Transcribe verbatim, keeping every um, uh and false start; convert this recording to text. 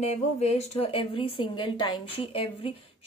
Never waste her every single time. She every.